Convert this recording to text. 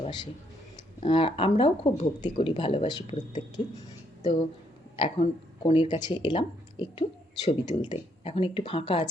ভালোবাসে। আর আমরাও খুব ভক্তি করি, ভালোবাসি প্রত্যেককে। তো এখন কনের কাছে এলাম একটু ছবি তুলতে। এখন একটু ফাঁকা আছে।